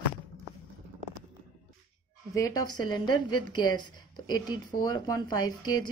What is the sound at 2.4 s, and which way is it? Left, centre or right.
A woman's voice, centre.